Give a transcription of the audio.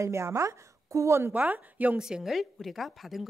말미암아 구원과 영생을 우리가 받은.